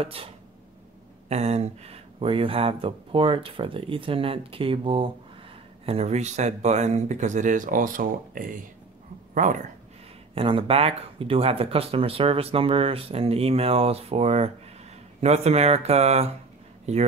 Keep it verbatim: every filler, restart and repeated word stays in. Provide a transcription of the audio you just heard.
And where you have the port for the Ethernet cable and a reset button, because it is also a router. And on the back, we do have the customer service numbers and the emails for North America, Europe.